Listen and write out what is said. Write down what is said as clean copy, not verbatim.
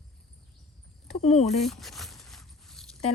ทุกหมู่เลย แต่